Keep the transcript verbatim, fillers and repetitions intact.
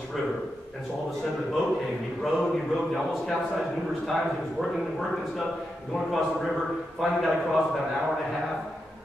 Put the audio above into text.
River. And so all of a sudden the boat came, and he rowed and he rowed, and he almost capsized numerous times. He was working and working and stuff, and going across the river. Finally got across about an hour and a half.